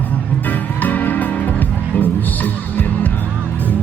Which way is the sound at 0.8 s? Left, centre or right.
Left.